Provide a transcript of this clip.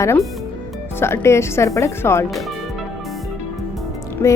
కారం, టేస్ట్ సరిపడా సాల్ట్.